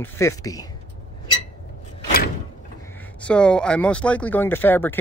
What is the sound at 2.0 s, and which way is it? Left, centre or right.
Door, left.